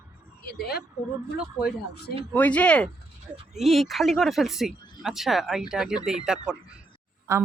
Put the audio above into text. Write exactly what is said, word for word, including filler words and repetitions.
এ দে, ফ্রুটগুলো কই ঢালছে? ওই যে ই খালি করে ফেলছি। আচ্ছা, এইটা আগে দেই, তারপর।